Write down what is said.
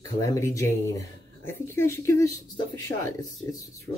Calamity Jane. I think you guys should give this stuff a shot. It's really